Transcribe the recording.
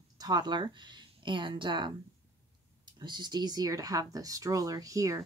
toddler, and it was just easier to have the stroller here.